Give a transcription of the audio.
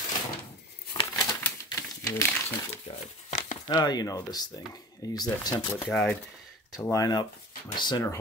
There's the template guide. Oh, you know this thing. I use that template guide to line up my center